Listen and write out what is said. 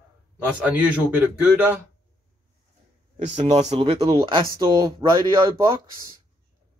Nice unusual bit of Gouda. This is a nice little bit, the little Astor radio box.